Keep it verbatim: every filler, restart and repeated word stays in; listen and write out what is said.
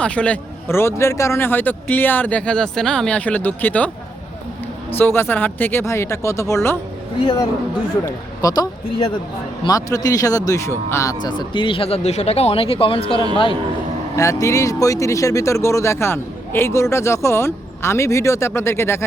আসলে রোদ্রের কারণে হয়তো ক্লিয়ার দেখা যাচ্ছে না, আমি আসলে দুঃখিত। চৌগাছার হাট থেকে ভাই এটা কত পড়লো? তিরিশ হাজার দুইশো টাকা। কত? তিরিশ হাজার। মাত্র তিরিশ হাজার দুইশো। আচ্ছা আচ্ছা, তিরিশ হাজার দুইশো টাকা। অনেকে কমেন্টস করেন ভাই তিরিশ পঁয়ত্রিশের ভিতর গরু দেখান। এই গরুটা যখন আমি ভিডিওতে আপনাদেরকে দেখাই।